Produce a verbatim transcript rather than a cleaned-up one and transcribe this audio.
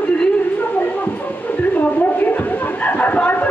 Diri, diri mga bukid. Ato ato.